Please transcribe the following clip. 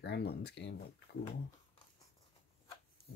Gremlins game looked cool.